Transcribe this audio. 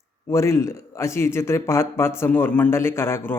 वरील अशी चित्रे पाहत पाहत समोर मंडाले कारागृह.